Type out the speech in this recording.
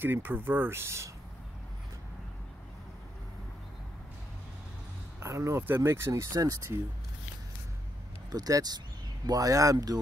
Getting perverse. I don't know if that makes any sense to you, but that's why I'm doing.